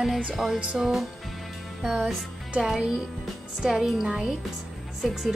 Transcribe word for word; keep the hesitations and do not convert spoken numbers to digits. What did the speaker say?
One is also uh, Starry Starry Night six.